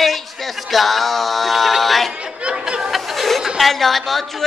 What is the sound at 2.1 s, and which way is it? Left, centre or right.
Chatter, right.